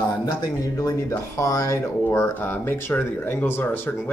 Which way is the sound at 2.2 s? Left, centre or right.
Left.